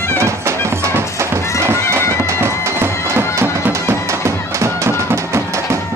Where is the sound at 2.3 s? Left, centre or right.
Right.